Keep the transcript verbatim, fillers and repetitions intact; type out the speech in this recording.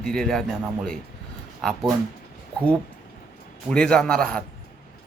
दिलेल्या ज्ञानामुळे आपण खूप पुढे जाणार आहात.